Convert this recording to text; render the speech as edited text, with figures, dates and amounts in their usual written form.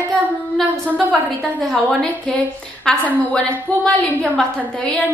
Son dos barritas de jabones que hacen muy buena espuma, limpian bastante bien.